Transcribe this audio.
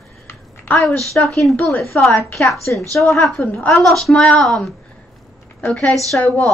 I was stuck in bullet fire, Captain. So what happened? I lost my arm. Okay, so what?